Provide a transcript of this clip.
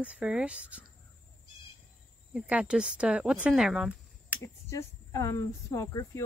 First, you've got just, what's in there, Mom? It's just smoker fuel.